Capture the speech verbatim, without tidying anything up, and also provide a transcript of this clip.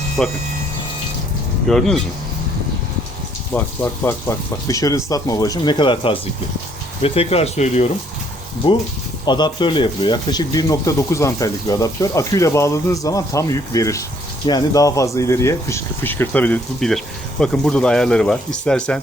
Bakın. Gördünüz mü? Bak bak bak bak bak. Dışarı ıslatma babacığım. Ne kadar tazyikli. Ve tekrar söylüyorum. Bu adaptörle yapılıyor. Yaklaşık bir nokta dokuz amperlik bir adaptör. Aküyle bağladığınız zaman tam yük verir. Yani daha fazla ileriye fışkı-, fışkırtabilir. Bakın burada da ayarları var. İstersen